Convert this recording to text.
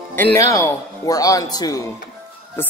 And now we're on to the